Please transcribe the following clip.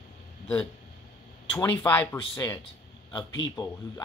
The 25% of people who